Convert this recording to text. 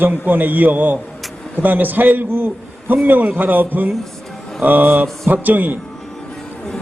정권에 이어 그 다음에 4.19 혁명을 갈아엎은 박정희.